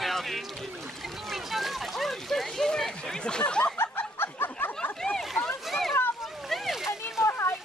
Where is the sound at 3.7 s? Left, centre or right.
Left.